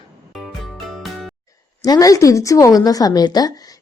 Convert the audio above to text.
ഞങ്ങൾ തിരിച്ചു പോകുന്ന സമയത്ത്